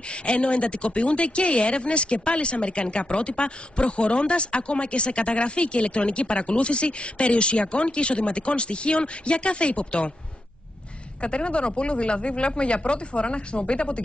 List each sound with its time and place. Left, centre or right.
0.4 s speech: left
11.2 s speech: left